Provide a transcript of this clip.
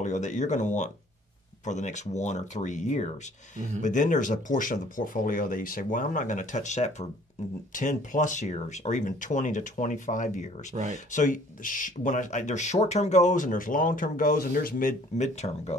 That you're going to want for the next 1 or 3 years. Mm-hmm. But then there's a portion of the portfolio that you say, well, I'm not going to touch that for 10 plus years or even 20 to 25 years. Right. So there's short-term goals and there's long-term goals and there's mid-term goals.